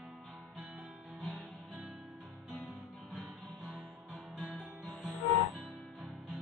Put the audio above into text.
(no speech)